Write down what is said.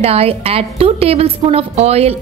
Add 2 tablespoons of oil.